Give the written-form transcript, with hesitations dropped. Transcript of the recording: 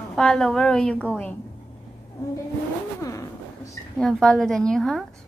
Follow, where are you going? In the new house. You follow the new house?